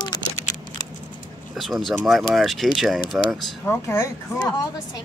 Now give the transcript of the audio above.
This one's a Mike Myers keychain, folks. Okay, cool. Is it all the same?